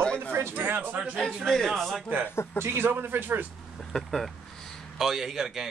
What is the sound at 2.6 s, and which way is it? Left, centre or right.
Speech, right.